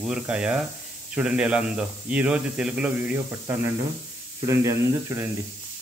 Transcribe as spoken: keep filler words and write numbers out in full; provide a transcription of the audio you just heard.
ఊరకాయ చూడండి ఎలా ఉందో. ఈరోజు తెలుగులో వీడియో పెడతాను చూడండి, అందరూ చూడండి.